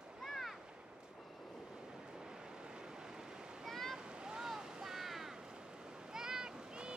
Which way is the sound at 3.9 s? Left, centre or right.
Right.